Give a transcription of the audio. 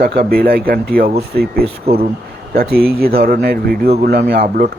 থাকা বেল আইকনটি অবশ্যই প্রেস করুন, যাতে এই যে ধরনের ভিডিওগুলো আমি আপলোড।